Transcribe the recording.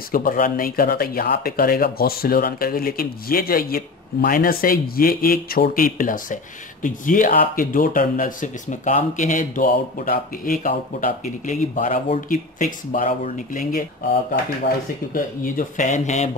इसके ऊपर रन नहीं कर रहा था, यहाँ पे करेगा, बहुत स्लो रन करेगा। लेकिन ये जो है ये माइनस है, ये एक छोड़ के ही प्लस है। तो ये आपके दो टर्मिनल सिर्फ इसमें काम के हैं। दो आउटपुट आपके, एक आउटपुट आपकी निकलेगी 12 वोल्ट की, फिक्स 12 वोल्ट निकलेंगे। काफ़ी वाइस है क्योंकि ये जो फैन है।